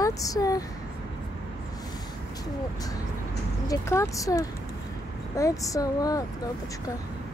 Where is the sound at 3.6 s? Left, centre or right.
Centre.